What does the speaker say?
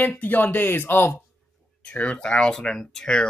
Pantheon days of 2002.